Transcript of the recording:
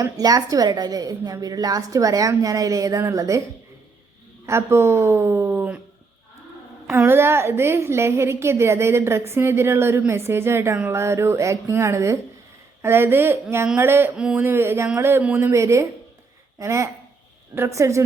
Last പറയട്ടോ, അതിൽ ഞാൻ വീഡിയോ ലാസ്റ്റ് പറയാം ഞാൻ അതിൽ ഏതാന്നുള്ളത്. അപ്പോൾ നമ്മളിതാ ഇത് ലഹരിക്കെതിരെ, അതായത് ഡ്രഗ്സിനെതിരെയുള്ള ഒരു മെസ്സേജായിട്ടാണുള്ള ഒരു ആക്ടിങ് ആണിത്. അതായത് ഞങ്ങൾ മൂന്ന് പേര് അങ്ങനെ ഡ്രഗ്സ് അടിച്ചു.